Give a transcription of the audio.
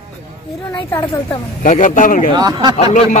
Hero नहीं ताड़ चलता। क्या करता बन गए अब लोग।